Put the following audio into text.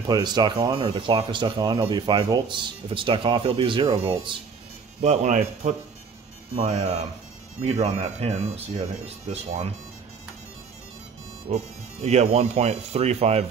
Input is stuck on, or the clock is stuck on, it'll be 5 volts. If it's stuck off, it'll be 0 volts. But when I put my meter on that pin, let's see, I think it's this one. Whoop, you get 1.35